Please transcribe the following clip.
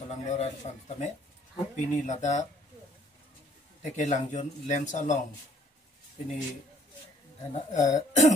Solangdo arat aphan tame pini ladak Tekelangjun LAMPS along pini.